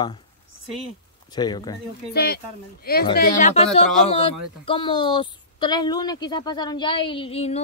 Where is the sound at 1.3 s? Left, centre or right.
Centre.